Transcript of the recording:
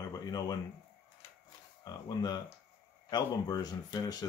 But you know, when the album version finishes,